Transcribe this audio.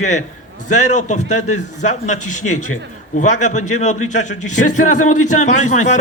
0, to wtedy naciśniecie. Uwaga, będziemy odliczać od 10. Wszyscy razem odliczamy, proszę Państwa.